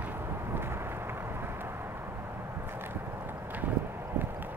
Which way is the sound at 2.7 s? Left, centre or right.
Right.